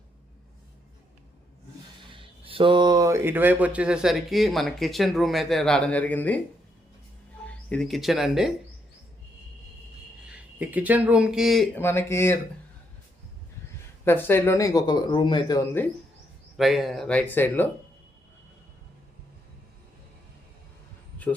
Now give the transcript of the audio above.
So ఇటువైపు వచ్చేసేసరికి మన kitchen room అయితే రావడం జరిగింది. ఇది కిచెన్ అండి. ఈ కిచెన్ రూమ్కి మనకి లెఫ్ట్ సైడ్లోనే ఇంకొక రూమ్ అయితే ఉంది, రైట్ సైడ్లో.